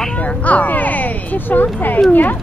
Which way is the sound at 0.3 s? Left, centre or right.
Left.